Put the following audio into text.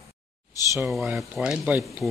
So I applied by